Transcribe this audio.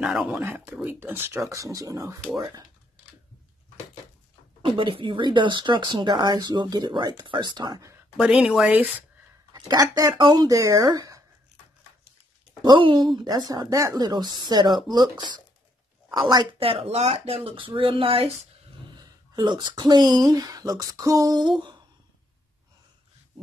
I don't want to have to read the instructions, you know, for it. But if you read the instruction, guys, you'll get it right the first time. But anyways, got that on there. Boom. That's how that little setup looks. I like that a lot. That looks real nice. It looks clean. Looks cool.